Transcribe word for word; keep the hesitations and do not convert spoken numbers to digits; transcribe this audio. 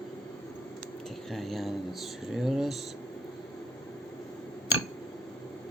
Tekrar yağımızı sürüyoruz.